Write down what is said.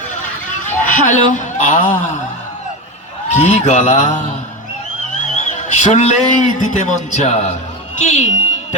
Hello. কি গলা, শুনলেই দিতে মন চায়। কি?